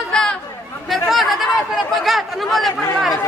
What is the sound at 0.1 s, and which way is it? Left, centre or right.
Chatter, centre.